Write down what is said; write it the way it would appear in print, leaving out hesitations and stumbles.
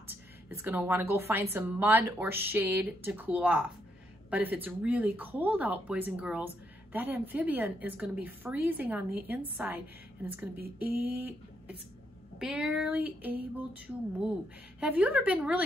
It's gonna wanna go find some mud or shade to cool off. But if it's really cold out, boys and girls, that amphibian is gonna be freezing on the inside and it's gonna be it's barely able to move. Have you ever been really